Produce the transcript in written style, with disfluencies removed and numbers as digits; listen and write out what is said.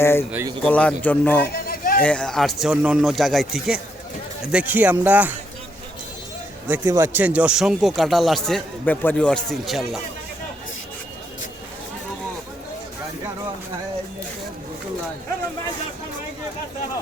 কলার জন্য আসছে অন্য অন্য জায়গায় থেকে। দেখি আমরা দেখতে পাচ্ছেন যে অসংখ্য কাঁঠাল আসছে, ব্যাপারীও আসছে ইনশাল্লাহ।